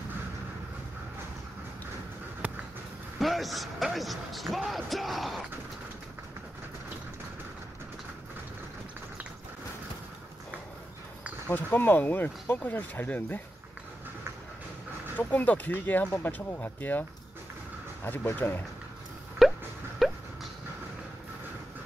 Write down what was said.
This is Sparta! 잠깐만, 오늘 벙커샷이 잘 되는데? 조금 더 길게 한 번만 쳐보고 갈게요. 아직 멀쩡해.